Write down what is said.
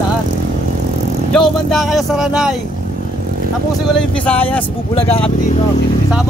Lahat. Yo, manda kayo sa Ranay. Tapusin ko lang yung Visayas, bubulaga kami dito. Sama.